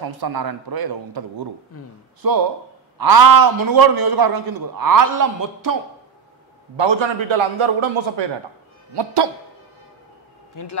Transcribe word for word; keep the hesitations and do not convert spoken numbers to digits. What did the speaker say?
సంస్థాన్ నారాయణపురం ఏదో ఉంటుంది ఊరు. సో ఆ మునుగోడు నియోజకవర్గం కింద వాళ్ళ మొత్తం బహుజన బిడ్డలు అందరూ కూడా మోసపోయారట మొత్తం. ఇంట్లో.